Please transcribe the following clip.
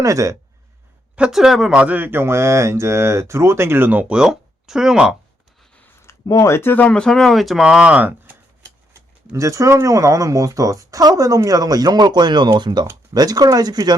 해제. 패트랩을 맞을 경우에 이제 드로우 땡길로 넣었고요. 초융합. 뭐 에티에서 한번 설명하겠지만 이제 초염용으로 나오는 몬스터 스타베놈이라던가 이런 걸 꺼내려 넣었습니다. 매지컬라이즈 퓨전.